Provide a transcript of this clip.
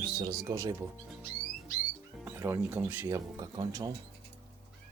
Już coraz gorzej, bo rolnikom się jabłka kończą.